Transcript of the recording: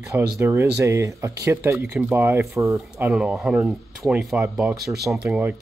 Because there is a kit that you can buy for, I don't know, 125 bucks or something like